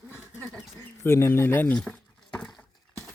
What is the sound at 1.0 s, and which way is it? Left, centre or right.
Speech, left.